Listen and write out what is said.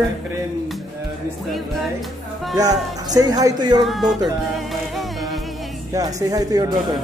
My friend, Mr. Rai. Yeah, say hi to your daughter. Yeah, say hi to your daughter.